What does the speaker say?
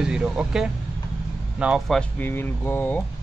0. Okay, now first we will go.